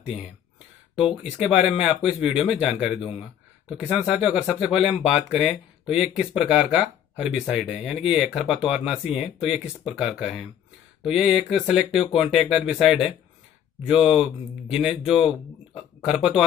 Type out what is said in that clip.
हैं। तो इसके बारे में आपको इस वीडियो में जानकारी दूंगा। तो किसान साथियों, अगर सबसे पहले हम बात करें तो ये किस प्रकार का हर्बिसाइड है, यानी कि ये खरपतवारनाशी है, तो ये किस प्रकार का है। तो ये एक selective contact herbicide है जो खरपतवार।